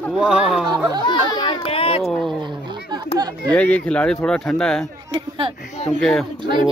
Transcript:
वाह, ये खिलाड़ी थोड़ा ठंडा है क्योंकि।